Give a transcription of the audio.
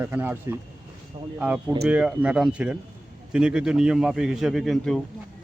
এখানে আসছি। পূর্বে ম্যাডাম ছিলেন, তিনি কিন্তু নিয়ম মাফিক হিসেবে কিন্তু।